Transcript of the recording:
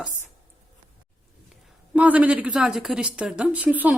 Malzemeleri güzelce karıştırdım. Şimdi son